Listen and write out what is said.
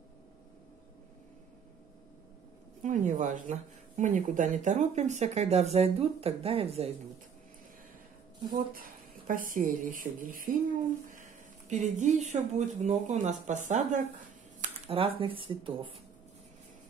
Ну, неважно. Мы никуда не торопимся. Когда взойдут, тогда и взойдут. Вот, посеяли еще дельфиниум. Впереди еще будет много у нас посадок разных цветов.